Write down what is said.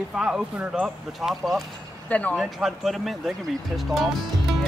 If I open it up, the top up, then try to put them in, they're gonna be pissed off.